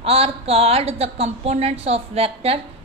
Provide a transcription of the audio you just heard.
are called the components of vector.